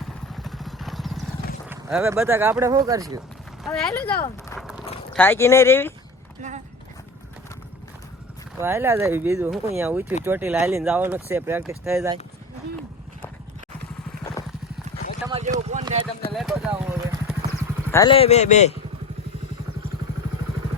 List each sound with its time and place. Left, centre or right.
0.0 s vehicle: centre
1.7 s speech: centre
3.6 s speech: centre
8.6 s speech: centre
15.3 s a sound: centre
16.3 s vehicle: centre
17.5 s speech: centre